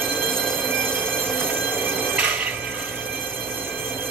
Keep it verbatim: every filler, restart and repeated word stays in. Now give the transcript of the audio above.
(no speech)